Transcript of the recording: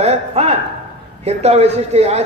ಇಂಥ ವೈಶಿಷ್ಟ್ಯ ಯಾವ.